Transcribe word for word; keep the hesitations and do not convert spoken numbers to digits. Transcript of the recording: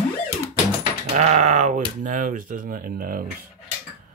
Ah, it knows, doesn't it? It knows.